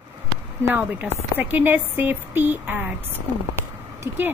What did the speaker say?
Now बेटा second है safety at school, ठीक है।